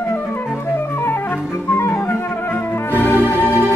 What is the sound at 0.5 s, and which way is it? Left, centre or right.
Flute, left.